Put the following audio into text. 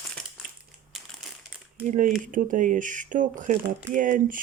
Ile ich tutaj jest sztuk? Chyba 5.